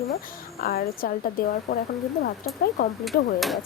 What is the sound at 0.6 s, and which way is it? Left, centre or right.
Speech, left.